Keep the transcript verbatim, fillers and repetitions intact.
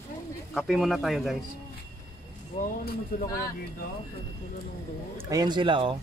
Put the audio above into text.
Kape muna tayo, guys. Wow, naman sila Kuya Bida. Sila nung Ayan sila oh.